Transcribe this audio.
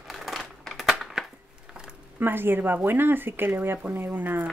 Más hierbabuena, así que le voy a poner una